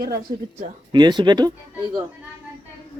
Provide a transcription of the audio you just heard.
చూపించా. ఏ చూపెట్టు. ఇగో.